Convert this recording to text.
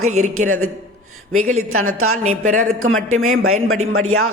இருக்கிறது. வெகுளித்தனத்தால் நீ பிறருக்கு மட்டுமே பயன்படும்படியாக.